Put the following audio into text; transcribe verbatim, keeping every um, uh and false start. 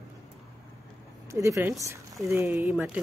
ఇది ఫ్రెండ్స్, ఇది ఈ మట్టి.